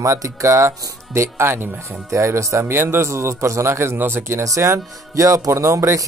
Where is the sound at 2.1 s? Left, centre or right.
Right.